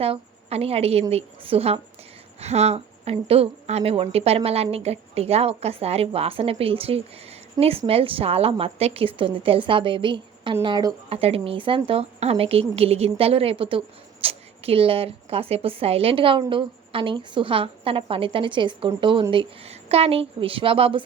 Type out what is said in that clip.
అని అడిగింది సుహ. హా అంటూ ఆమె ఒంటి పరిమళాన్ని గట్టిగా ఒక్కసారి వాసన పీల్చి, నీ స్మెల్ చాలా మత్తెక్కిస్తుంది తెలుసా బేబీ అన్నాడు అతడి మీసంతో ఆమెకి గిలిగింతలు రేపుతూ. కిల్లర్, కాసేపు సైలెంట్గా ఉండు అని సుహ తన పని తను చేసుకుంటూ ఉంది. కానీ విశ్వబాబు.